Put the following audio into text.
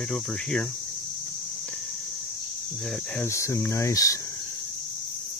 Right over here that has some nice